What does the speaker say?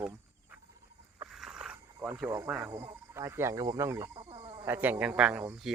ผม ก่อนที่ออกมาผมตาแจ้งกับผมนั่งอยู่ ตาแจ้งจังปังผมขี่